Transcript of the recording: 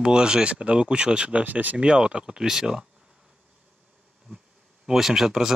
Была жесть, когда выкучила сюда вся семья, вот так вот висела. 80%